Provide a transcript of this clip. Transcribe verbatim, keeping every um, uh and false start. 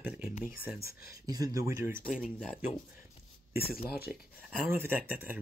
It makes sense. Even the way they're explaining that, yo, this is logic. I don't know if it's like that.